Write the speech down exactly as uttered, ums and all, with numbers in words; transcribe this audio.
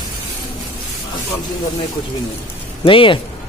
नहीं, कुछ भी नहीं। नहीं है।